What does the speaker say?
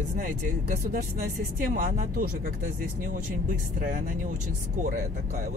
Знаете, государственная система, она тоже как-то здесь не очень быстрая, она не очень скорая такая.